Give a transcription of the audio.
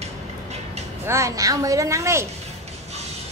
Rồi nạo mì lên ăn đi.